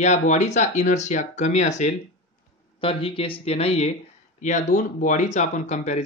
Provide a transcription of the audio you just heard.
या बॉडीचा इनर्शिया कमी असेल, तर ही केस इथे नाही आहे. या दोन बॉडीचा आपण कंपॅरिझन.